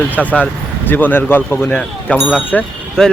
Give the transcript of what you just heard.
চাচার জীবনের গল্পগুলো কেমন লাগছে। তো।